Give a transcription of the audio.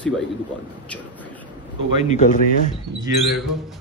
भाई की दुकान। चलो फिर तो भाई निकल रहे हैं। ये देखो।